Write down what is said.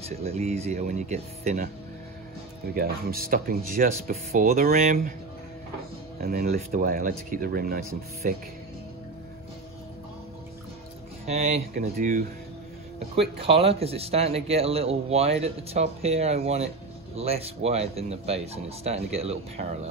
Makes it a little easier when you get thinner. Here we go. I'm stopping just before the rim and then lift away. I like to keep the rim nice and thick. Okay, I'm gonna do a quick collar because it's starting to get a little wide at the top here. I want it less wide than the base, and it's starting to get a little parallel.